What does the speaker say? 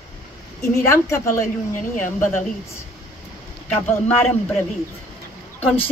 I miram cap a la llunyania embadalits, cap al mar embravit, com si